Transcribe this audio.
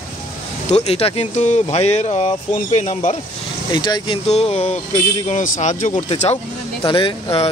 তো এটা কিন্তু ভাইয়ের ফোনপে নাম্বার, এইটাই কিন্তু কেউ যদি কোনো সাহায্য করতে চাও তাহলে।